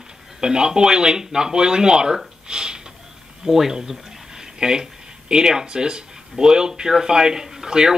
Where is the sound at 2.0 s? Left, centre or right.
Centre.